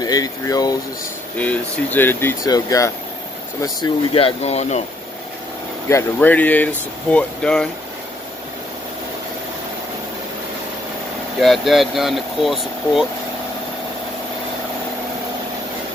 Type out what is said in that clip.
The 83 O's is CJ the detail guy. So let's see what we got going on. Got the radiator support done. Got that done, the core support.